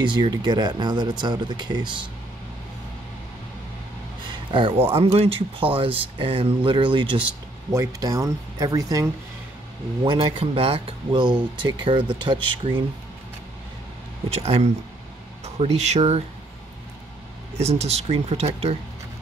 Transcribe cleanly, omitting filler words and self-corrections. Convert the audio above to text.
Easier to get at now that it's out of the case. Alright, well, I'm going to pause and literally just wipe down everything. When I come back, we'll take care of the touch screen, which I'm pretty sure isn't a screen protector.